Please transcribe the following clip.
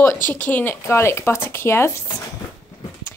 Chicken garlic butter Kievs.